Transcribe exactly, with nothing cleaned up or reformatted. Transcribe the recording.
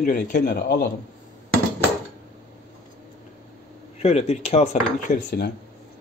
Tencereyi kenara alalım. Şöyle bir kasenin içerisine.